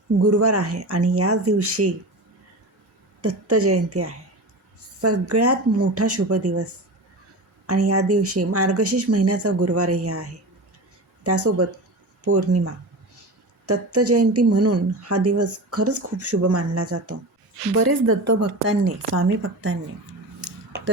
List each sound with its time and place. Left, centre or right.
0.2 s speech: right
3.2 s speech: right
7.7 s speech: right